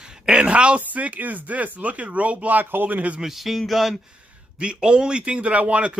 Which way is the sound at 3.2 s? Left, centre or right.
Centre.